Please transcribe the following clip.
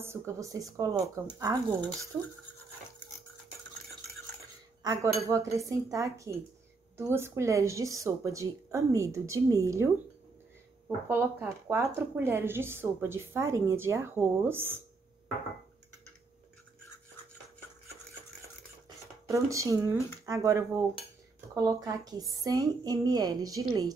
Açúcar vocês colocam a gosto. Agora, eu vou acrescentar aqui 2 colheres de sopa de amido de milho. Vou colocar 4 colheres de sopa de farinha de arroz. Prontinho. Agora, eu vou colocar aqui 100 ml de leite.